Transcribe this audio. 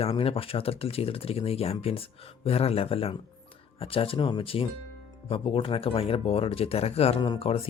ഗ്രാമീണ പശ്ചാത്തലത്തിൽ ചെയ്തെടുത്തിരിക്കുന്ന ഈ ആംബിയൻസ് വേറെ ലെവലാണ്. അച്ചാച്ചനും അമ്മച്ചിയും ബബ്ബുകൂട്ടനൊക്കെ ഭയങ്കര ബോറടിച്ച് തിരക്ക് കാരണം നമുക്കവിടെ.